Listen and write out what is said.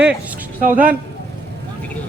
सावधान.